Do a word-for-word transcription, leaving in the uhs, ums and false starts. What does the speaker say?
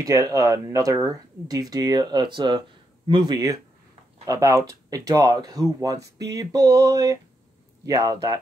Get another D V D. It's a movie about a dog who wants to be a boy. Yeah, that.